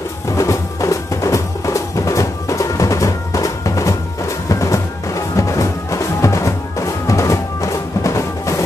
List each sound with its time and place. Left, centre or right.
0.4 s music: left